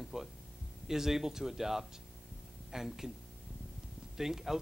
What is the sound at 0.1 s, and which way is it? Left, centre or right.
Speech, centre.